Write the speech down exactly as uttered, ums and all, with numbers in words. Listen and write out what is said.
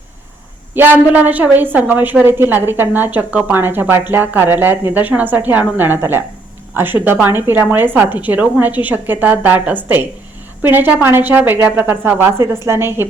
या आंदोलनाच्या वेळी संगमेश्वर येथील नागरिकांना चक्क पाण्याच्या बाटल्या कार्यालयात निदर्शनासाठी आणून देण्यात आल्या. अशुद्ध पाणी पिल्यामुळे साथीचे रोग होण्याची शक्यता दाट असते. पिण्याच्या पाण्याच्या वेगळ्या प्रकारचा वास येत असल्याने हे.